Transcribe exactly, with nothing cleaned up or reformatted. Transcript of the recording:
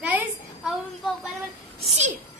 Guys, अब पप्पा ने she.